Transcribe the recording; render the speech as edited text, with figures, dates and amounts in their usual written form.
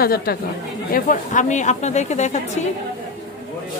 হাজার টাকা। এরপর আমি আপনাদেরকে দেখাচ্ছি।